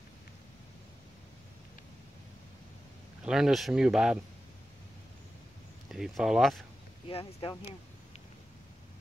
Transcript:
I learned this from you, Bob. Did he fall off? Yeah, he's down here.